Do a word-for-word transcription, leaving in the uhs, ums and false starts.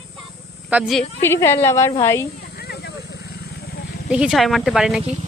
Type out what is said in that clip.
PUBG free fire লাভার ভাই, দেখি ছয় মারতে পারে নাকি।